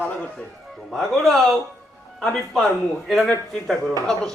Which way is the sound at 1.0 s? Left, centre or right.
Centre.